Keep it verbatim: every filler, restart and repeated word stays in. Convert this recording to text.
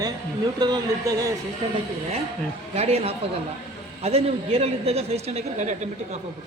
Neutral ಇದ್ದಾಗ side stand ಹಾಕಿದ್ರೆ ಗಾಡಿ ಏನು ಆಫ್ ಆಗಲ್ಲ. ಅದೇ ನೀವು ಗೇರಲ್ಲಿ ಇದ್ದಾಗ ಸೈಡ್ ಸ್ಟ್ಯಾಂಡ್ ಹಾಕಿದ್ರೆ ಗಾಡಿ ಆಟೋಮೆಟಿಕ್ ಆಫ್ ಆಗ್ಬಿಡುತ್ತೆ.